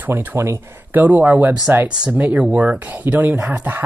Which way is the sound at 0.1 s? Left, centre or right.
Right.